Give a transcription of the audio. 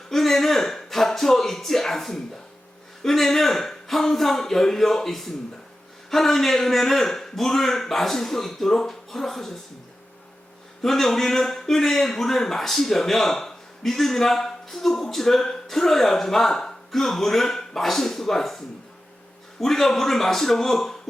은혜는 닫혀 있지 않습니다. 은혜는 항상 열려 있습니다. 하나님의 은혜는 물을 마실 수 있도록 허락하셨습니다. 그런데 우리는 은혜의 물을 마시려면 믿음이란 수도꼭지를 틀어야지만 그 물을 마실 수가 있습니다. 우리가 물을 마시려고